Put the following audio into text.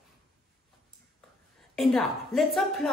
And now, let's apply.